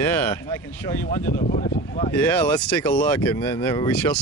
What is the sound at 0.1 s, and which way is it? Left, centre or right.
Speech, centre.